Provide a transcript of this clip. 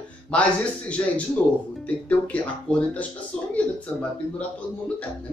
Mas isso, gente, de novo, tem que ter o quê? Acordo entre as pessoas, vida, você não vai pendurar todo mundo no teto, né?